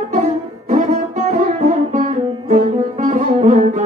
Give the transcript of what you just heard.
(no speech)